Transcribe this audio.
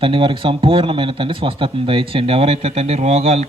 తండ్రి వారికి సంపూర్ణమైన తండ్రి స్వస్థతను దయచేయండి. ఎవరైతే తండ్రి రోగాలు